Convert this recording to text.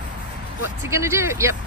What's he gonna do? Yep.